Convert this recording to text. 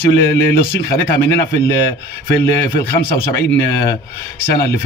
اللي الصين خدتها مننا في ال 75 سنة اللي.